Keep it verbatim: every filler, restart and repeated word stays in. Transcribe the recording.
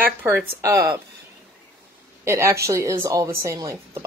Back part's up, it actually is all the same length at the